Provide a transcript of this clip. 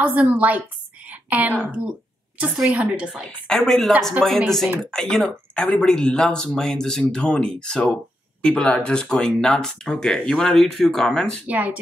Likes and just 300 dislikes. Everybody loves Mahendra Singh. You know, everybody loves Mahendra Singh Dhoni. So people are just going nuts. Okay, you want to read few comments? Yeah, I do.